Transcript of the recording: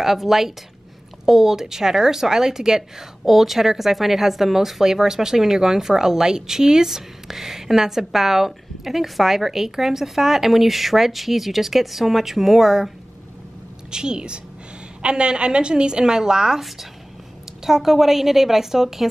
Of light old cheddar. So I like to get old cheddar because I find it has the most flavor, especially when you're going for a light cheese. And that's about, I think, 5 or 8 grams of fat. And when you shred cheese, you just get so much more cheese. And then I mentioned these in my last taco what I eat in a day, but I still can't.